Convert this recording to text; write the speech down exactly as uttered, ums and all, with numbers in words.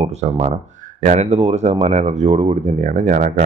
നൂറ് ശതമാനം. ഞാൻ എന്റെ നൂറ് ശതമാനം എനർജിയോട് കൂടി തന്നെയാണ് ഞാൻ ആ.